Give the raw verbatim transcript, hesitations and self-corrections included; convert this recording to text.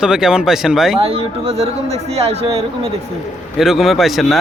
তবে কেমন পাইছেন ভাই? ভাই, ইউটিউবে যেরকম দেখছি আইসো এরকমই দেখছি। এরকমই পাইছেন না?